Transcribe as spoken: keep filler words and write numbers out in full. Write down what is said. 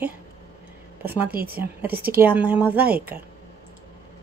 Посмотрите, это стеклянная мозаика.